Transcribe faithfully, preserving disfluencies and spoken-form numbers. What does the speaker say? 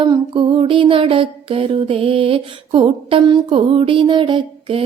കൂടി നടക്കരുതേ, കൂട്ടം കൂടി നടക്ക.